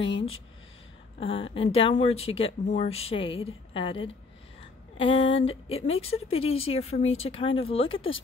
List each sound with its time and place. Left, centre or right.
1.2 s speech: centre